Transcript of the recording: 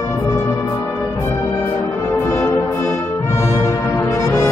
(no speech)